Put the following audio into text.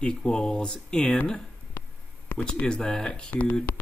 equals in, which is that Q.